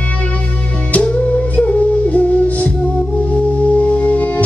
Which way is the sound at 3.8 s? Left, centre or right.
Left.